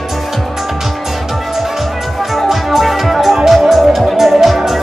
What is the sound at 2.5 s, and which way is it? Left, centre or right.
Music, centre.